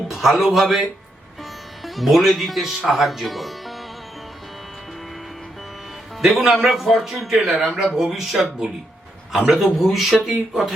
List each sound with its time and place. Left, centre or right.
0.1 s speech: centre
1.8 s speech: centre
6.2 s a man's voice: centre
7.5 s speech: centre
7.9 s a man's voice: centre